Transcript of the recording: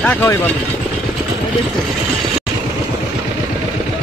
না খাওয়াই ভালো।